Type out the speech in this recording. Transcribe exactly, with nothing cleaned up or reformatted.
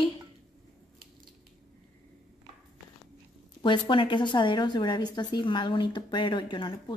Puedes poner queso asadero, se hubiera visto así más bonito, pero yo no le puse.